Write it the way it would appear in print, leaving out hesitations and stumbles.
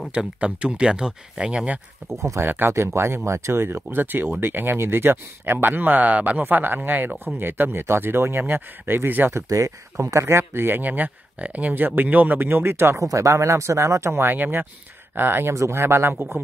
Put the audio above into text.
Cũng tầm trung tiền thôi đấy anh em nhé, nó cũng không phải là cao tiền quá nhưng mà chơi thì nó cũng rất chịu ổn định. Anh em nhìn thấy chưa, em bắn mà bắn một phát là ăn ngay, nó không nhảy tâm nhảy tọt gì đâu anh em nhé. Đấy, video thực tế không cắt ghép gì anh em nhé. Đấy, anh em chưa, bình nhôm là bình nhôm đít tròn 0,35 sơn áo nó trong ngoài anh em nhé. Anh em dùng 235 cũng không.